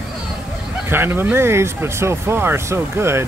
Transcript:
Kind of amazed, but so far, so good.